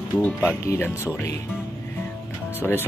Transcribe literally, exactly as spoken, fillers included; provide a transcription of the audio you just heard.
Itu pagi dan sore. Nah, sore-sore.